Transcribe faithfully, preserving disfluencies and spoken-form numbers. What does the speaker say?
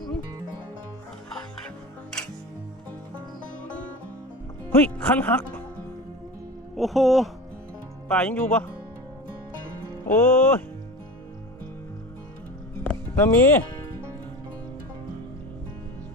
เฮ้ยคันหัก โอ้โห ป่ายังอยู่ปะ โอ้ย นามี